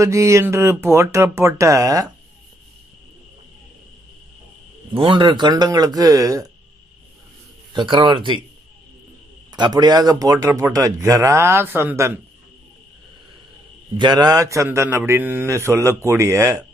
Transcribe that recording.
என்று போற்றப்பட்ட 3 கண்டங்களுக்கு சக்கரவர்த்தி அப்படியாக போற்றப்பட்ட ஜராசந்தன் அப்படின்னு சொல்லக்கூடிய